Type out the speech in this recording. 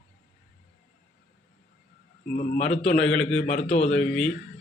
மருத்துவ நோய்களுக்கு மருத்துவ உதவி.